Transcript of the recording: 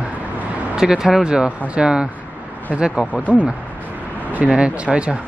这个探路者好像还在搞活动呢，进来瞧一瞧。